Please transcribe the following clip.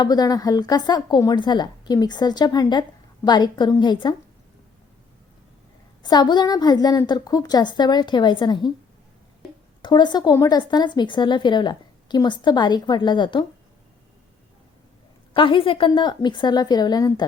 साबुदाणा हलकासा कोमट झाला की मिक्सरच्या भांड्यात बारीक करून घ्यायचा. साबुदाणा भाजल्यानंतर खूप जास्त वेळ ठेवायचा नाही. थोडंसं कोमट असतानाच मिक्सरला फिरवला की मस्त बारीक वाटला जातो. काही सेकंद मिक्सरला फिरवल्यानंतर.